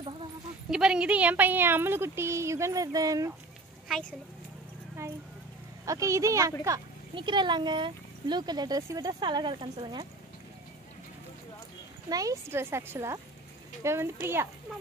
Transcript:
இங்கே பாருங்க, இது என் பையன் அம்மலுக்குட்டி யுகன்வர்தன். ஹாய் சொல்லு. ஹாய். ஓகே, இது என் அக்கா நிற்கிறாங்க, blue colour dress. இவ ட்ரெஸ் அழகாக இருக்கான்னு சொல்லுங்க. நைஸ் ட்ரெஸ் ஆக்சுவலாக. இவ வந்து பிரியா.